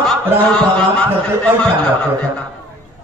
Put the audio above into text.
राहुल पहलवान खेलते एहिठाम रहतै।